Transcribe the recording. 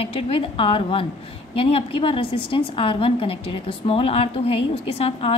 Connected with R1, यानी अब की बार resistance R1 connected है, तो स्मॉल are तो है ही, उसके साथ आर।